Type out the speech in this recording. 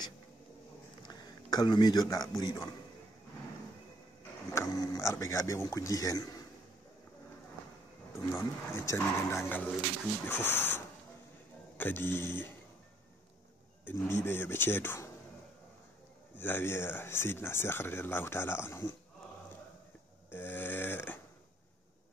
Kala no miijoɗa ɓuuri ɗon. Ɗum kam arɓe ga ɓe wonko jii hen. Ɗum noon en calmini dendagal julɓe foof, kadi en mbiɓe yooɓe ceedu zawiya Seydina Cheikh radiallahu taala anhu. E.